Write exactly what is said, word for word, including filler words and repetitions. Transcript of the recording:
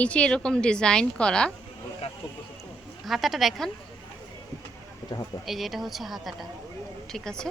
নিচে এরকম ডিজাইন করা। হাতাটা দেখান। এটা হাতা। এই যে এটা হচ্ছে হাতাটা, ঠিক আছে।